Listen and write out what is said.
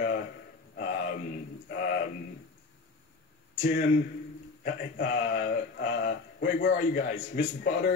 Tim, wait, where are you guys? Miss Butter?